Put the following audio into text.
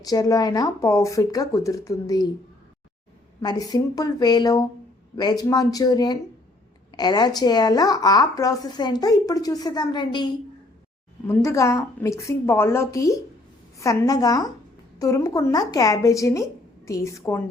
టెక్స్చర్లో అయినా పర్ఫెక్ట్గా కుదురుతుంది. మరి సింపుల్ వేలో వెజ్ మంచూరియన్ ఎలా చేయాలో ఆ ప్రాసెస్ ఏంటో ఇప్పుడు చూసేద్దాం రండి. ముందుగా మిక్సింగ్ బౌల్లోకి సన్నగా తురుముకున్న క్యాబేజీని తీసుకోండి.